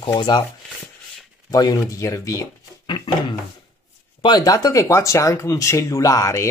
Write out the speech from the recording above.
Cosa vogliono dirvi. Poi, dato che qua c'è anche un cellulare,